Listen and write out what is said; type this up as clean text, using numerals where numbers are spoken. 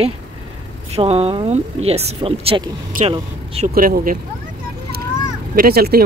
From, yes, from checking. चलो शुक्र है हो गया बेटा, चलती हूँ।